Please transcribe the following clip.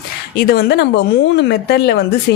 இது வந்து நம்ம 3 மெத்தடில் வந்து